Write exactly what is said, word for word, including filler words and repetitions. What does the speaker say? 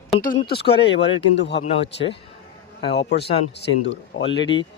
সন্তোষ মিত্র স্কোয়ারে এবারের কিন্তু ভাবনা হচ্ছে অপারেশান সিন্দুর। অলরেডি।